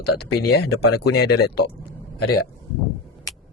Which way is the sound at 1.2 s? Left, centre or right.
Left.